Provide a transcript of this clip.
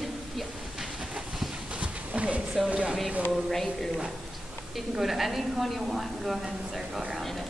Yeah. Okay, so do you want me to go right or left? You can go to any cone you want and go ahead and circle around it.